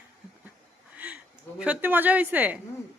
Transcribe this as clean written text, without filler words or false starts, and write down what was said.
সত্যি মজা হয়েছে?